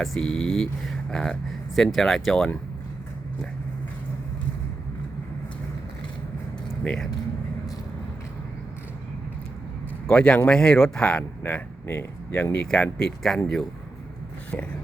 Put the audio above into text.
สี เส้นจราจร นะ นี่ครับ ก็ยังไม่ให้รถผ่านนะนี่ยังมีการปิดกั้นอยู่